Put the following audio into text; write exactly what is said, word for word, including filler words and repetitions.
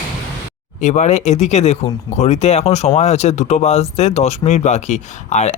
এবারে এদিকে দেখুন, ঘড়িতে এখন সময় হচ্ছে দুটো বাজতে দশ মিনিট বাকি, আর।